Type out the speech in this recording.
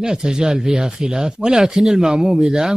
لا تزال فيها خلاف، ولكن المأموم إذا.